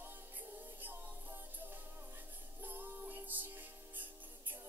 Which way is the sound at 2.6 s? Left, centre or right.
Right.